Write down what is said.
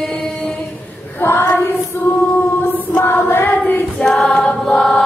Хай Ісус, мале дитя,